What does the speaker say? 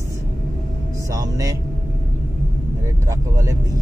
सामने मेरे ट्रक वाले।